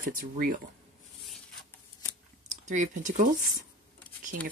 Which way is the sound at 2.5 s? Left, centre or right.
Right.